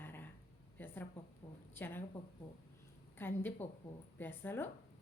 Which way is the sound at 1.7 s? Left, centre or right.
Centre.